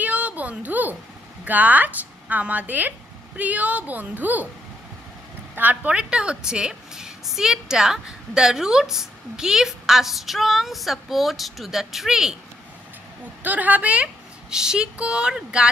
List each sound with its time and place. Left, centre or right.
0.0 s a sound: centre
1.4 s a woman's voice: centre
5.6 s a woman's voice: centre
13.4 s a woman's voice: right